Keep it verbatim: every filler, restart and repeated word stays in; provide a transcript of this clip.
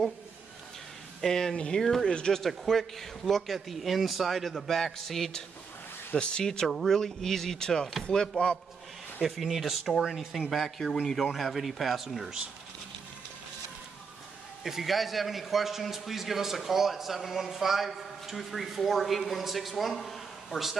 And here is just a quick look at the inside of the back seat. The seats are really easy to flip up if you need to store anything back here when you don't have any passengers. If you guys have any questions, please give us a call at seven one five, two three four, eight one six one or stop.